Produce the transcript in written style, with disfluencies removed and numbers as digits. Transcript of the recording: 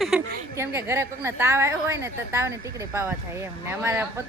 કેમ કે ઘરે કોકને તાવ આવ્યો હોય ને તો તાવની ટીકડી પાવા થાય એમ. ને અમારા.